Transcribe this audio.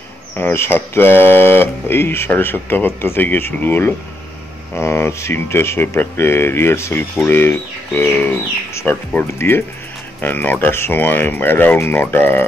7টা, এই 7:30 ফাতটা থেকে শুরু হলো সিনটা। রিহার্সেল করে শর্টফট দিয়ে 9টার সময়, অ্যারাউন্ড 9টা।